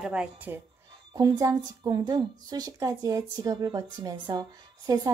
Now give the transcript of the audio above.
아르바이트, 공장 직공 등 수십 가지의 직업을 거치면서 세상.